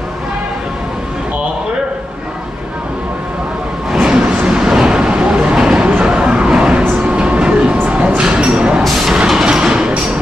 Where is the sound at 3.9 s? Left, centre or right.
Centre.